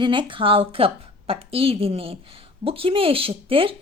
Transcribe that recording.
Kalkıp, bak iyi dinleyin. Bu kime eşittir?